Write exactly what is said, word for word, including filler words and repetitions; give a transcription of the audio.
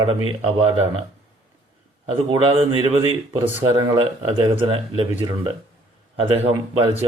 Academy അവാർഡാണ്. അതുകൂടാതെ നിരവധി പുരസ്കാരങ്ങൾ അദ്ദേഹത്തിന് ലഭിച്ചിട്ടുണ്ട്. അദ്ദേഹം വരച്ച.